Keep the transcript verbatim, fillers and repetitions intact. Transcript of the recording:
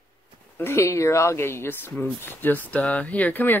Here, I'll get you a smooch. Just, uh, here, come here.